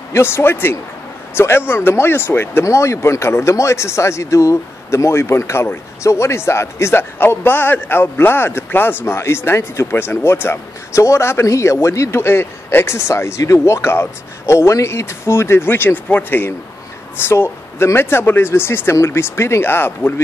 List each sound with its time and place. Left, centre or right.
0.1 s a man's voice: left